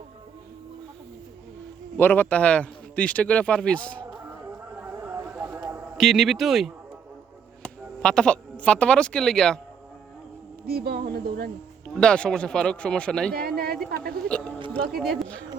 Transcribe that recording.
বড় পাতা, হ্যাঁ, 30 টাকা করে পার পিস। কি নিবি তুই? পাতা পাতা পারস কে লেগা? দিব হনে দৌড়ানি। না, সমস্যা ফারুক, সমস্যা নাই। ব্লকে দিয়ে।